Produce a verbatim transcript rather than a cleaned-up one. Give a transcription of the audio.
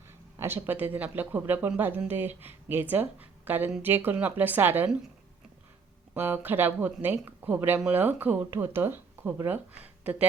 अशा पद्धतीने आपलं खोबरं पण भाजून दे घ्यायचं, कारण जे करून आपलं सारण खराब होत नाही. खोबऱ्यामुळं खवट होतं खोबरं, तर त्या.